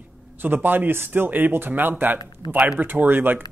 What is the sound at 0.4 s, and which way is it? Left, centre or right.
Speech, right.